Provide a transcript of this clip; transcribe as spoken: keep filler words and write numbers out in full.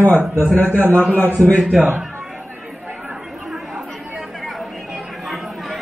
दसऱ्याच्या लाख लाख शुभेच्छा.